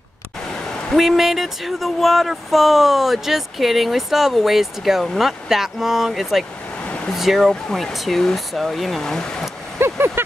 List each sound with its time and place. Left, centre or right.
0.5 s a sound: centre
0.9 s speech: centre
9.8 s vehicle: right